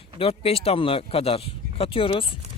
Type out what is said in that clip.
4-5 damla kadar katıyoruz.